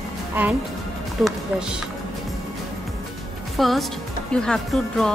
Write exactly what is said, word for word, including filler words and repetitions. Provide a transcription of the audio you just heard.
and toothbrush. First, you have to draw.